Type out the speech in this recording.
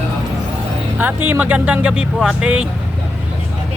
Ate, magandang gabi po, ate.